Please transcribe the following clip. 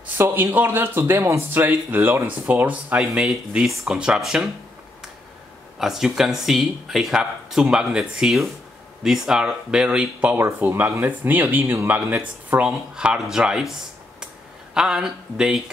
So in order to demonstrate the Lorentz force, I made this contraption. As you can see, I have two magnets here. These are very powerful magnets, neodymium magnets from hard drives, and they